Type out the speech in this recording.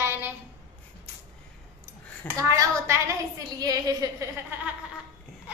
गाढ़ा होता है ना, इसीलिए।